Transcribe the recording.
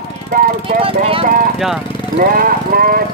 Sampun យ៉ា។ នមោ។